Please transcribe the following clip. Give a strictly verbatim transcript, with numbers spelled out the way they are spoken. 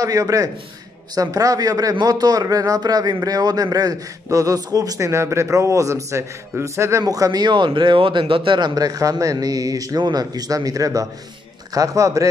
Pravio, bre, sam pravio, bre, motor, bre, napravim, bre, odem, bre, do, do skupštine, bre, provozam se, sedem u kamion, bre, odem, doteram, bre, kamen i šljunak i šta mi treba. Kakva, bre,